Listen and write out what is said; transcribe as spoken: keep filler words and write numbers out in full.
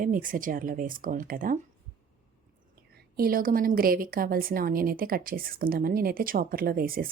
Mixer జార్లో వేసుకోవాలి కదా. ఈలోగా మనం గ్రేవీకి కావాల్సిన ఆనియన్ అయితే కట్ చేసేసుకుందామని నేనైతే చాపర్లో వేసేసుకున్నాను.